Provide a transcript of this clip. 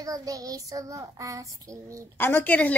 Leer, solo a escribir. Ah, ¿no quieres leer?